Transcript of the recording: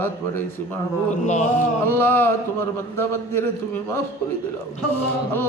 বাড়াইছি মাহবুব। আল্লাহ, তোমার বান্দা বান্দিরে তুমি মাফ করে দিলাও। আল্লাহ।